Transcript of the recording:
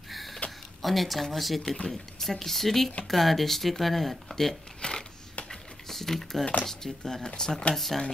お姉ちゃんが教えてくれて、さっきスリッカーでしてからやって、スリッカーでしてから逆さに。